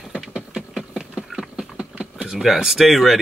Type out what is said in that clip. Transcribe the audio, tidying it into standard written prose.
Because we gotta stay ready.